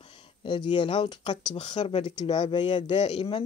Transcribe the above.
ديالها وتبقى تبخر بهذيك العباية دائما.